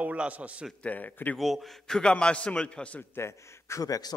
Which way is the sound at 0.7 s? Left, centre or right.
Left.